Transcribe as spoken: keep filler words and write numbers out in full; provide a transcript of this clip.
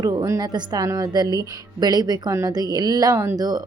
ಉನ್ನತ ಸ್ಥಾನದಲ್ಲಿ ಬೆಳಿಬೇಕು ಅನ್ನೋದು ಎಲ್ಲ ಒಂದು.